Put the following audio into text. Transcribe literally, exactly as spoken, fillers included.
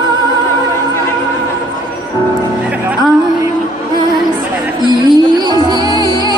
I S E.